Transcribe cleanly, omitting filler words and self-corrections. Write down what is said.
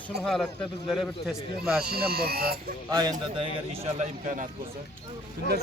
Şul halatda bizlere bir tesbih maşinem bolsa, aýanda da eger inşallah imkanat bolsa. Bizler.